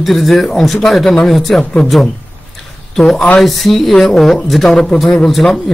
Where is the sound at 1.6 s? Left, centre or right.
Centre.